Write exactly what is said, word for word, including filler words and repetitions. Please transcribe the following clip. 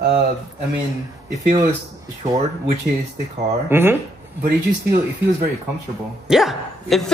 Uh, I mean, it feels short, which is the car. Mm-hmm. But it just feels, it feels very comfortable. Yeah, it